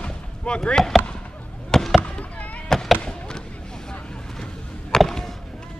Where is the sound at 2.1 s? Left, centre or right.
Left.